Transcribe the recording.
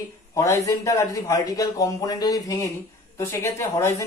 Horizontal আর যদি vertical component যদি ভেঙে নিই, তো সেক্ষেত্রে হরাইজন্টাল।